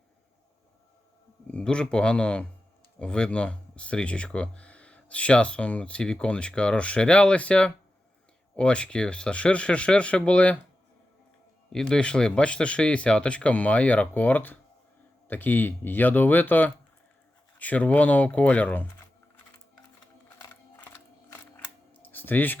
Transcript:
Дуже погано видно стрічечку. З часом ці віконечка розширялися, очки все ширше, ширше були. І дійшли. Бачите, 60-очка має ракорд такий ядовито червоного кольору. Стрічка.